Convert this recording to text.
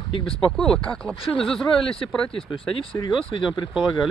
Их беспокоило, как Лапшин из Израиля сепаратист. То есть они всерьез, видимо, предполагали,